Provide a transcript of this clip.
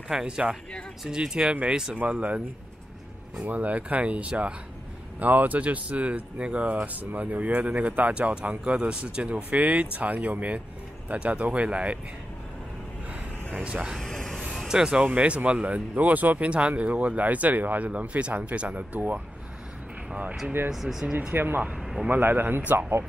看一下，星期天没什么人，我们来看一下。然后这就是那个什么纽约的那个大教堂，哥德式建筑非常有名，大家都会来。看一下，这个时候没什么人。如果说平常你如果来这里的话，就人非常非常的多。啊，今天是星期天嘛，我们来的很早。